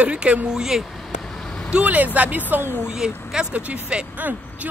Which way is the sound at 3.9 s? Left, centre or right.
Centre.